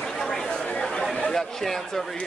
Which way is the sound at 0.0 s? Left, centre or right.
Centre.